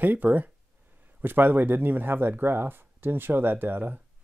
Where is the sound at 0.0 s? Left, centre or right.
Right.